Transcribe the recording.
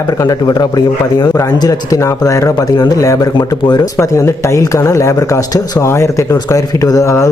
Labour contract விடுறோம் அப்படிங்கிறது பார்த்தீங்கன்னா ஒரு 5,40,000 ரூபா பார்த்தீங்கன்னா வந்து லேபருக்கு மட்டும் போயிடும். பார்த்தீங்கன்னா வந்து டைலுக்கான labour cost. So 1800 square feet வந்து, அதாவது.